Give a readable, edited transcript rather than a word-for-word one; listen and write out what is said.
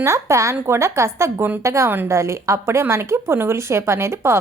Pan కూడా కాస్త గుంటగా ఉండాలి, అప్పుడే మనకి పునుగుల షేప్ అనేది.